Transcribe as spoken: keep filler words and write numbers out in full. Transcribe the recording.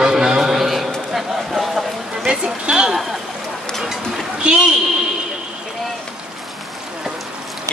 Up now. We're missing Key. Key.